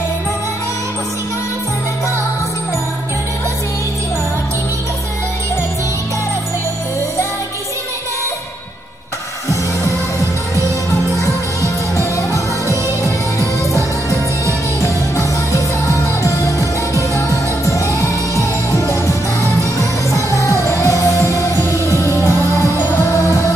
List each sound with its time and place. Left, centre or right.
12.0 s music: left